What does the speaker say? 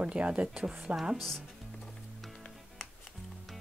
For the other two flaps.